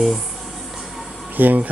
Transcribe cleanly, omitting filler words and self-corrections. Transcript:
เพียง